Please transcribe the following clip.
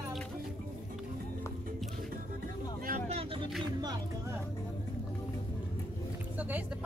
So guys, the